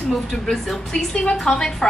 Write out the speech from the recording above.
Move to Brazil, please leave a comment for